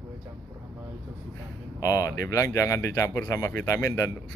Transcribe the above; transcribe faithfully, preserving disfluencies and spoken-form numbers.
Boleh campur sama itu vitamin. Oh, dia bilang jangan dicampur sama vitamin dan.